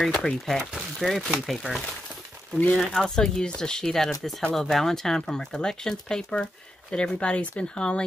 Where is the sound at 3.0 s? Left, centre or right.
Centre.